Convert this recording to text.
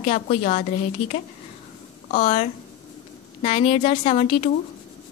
कि आपको याद रहे, ठीक है। और 9 8 are 72।